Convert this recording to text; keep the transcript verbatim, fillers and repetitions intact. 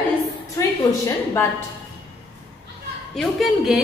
Is three question, but you can gain.